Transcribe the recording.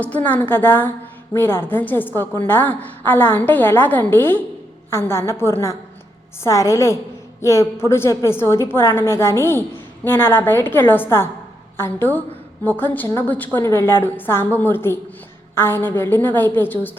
వస్తున్నాను కదా, మీరు అర్థం చేసుకోకుండా అలా అంటే ఎలాగండి అంది అన్నపూర్ణ. సరేలే, ఎప్పుడు చెప్పే సోది పురాణమే గాని నేను అలా బయటికి వెళ్ళొస్తా అంటూ ముఖం చిన్నబుచ్చుకొని వెళ్ళాడు సాంబమూర్తి. ఆయన వెళ్ళిన వైపే చూస్తూ.